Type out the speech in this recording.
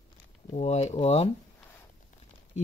Y1।